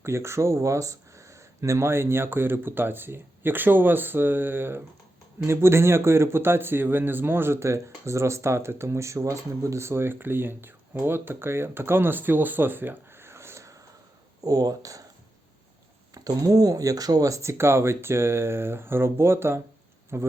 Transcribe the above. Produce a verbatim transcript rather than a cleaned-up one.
Якщо у вас немає ніякої репутації. Якщо у вас е, не буде ніякої репутації, ви не зможете зростати, тому що у вас не буде своїх клієнтів. От така, така у нас філософія. От. Тому, якщо вас цікавить е, робота, ви